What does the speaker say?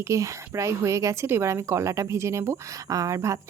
এদিকে প্রায় হয়ে গেছে, তো এবার আমি কলাটা ভেজে নেব। আর ভাতটা।